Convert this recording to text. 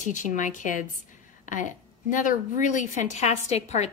Teaching my kids. Another really fantastic part.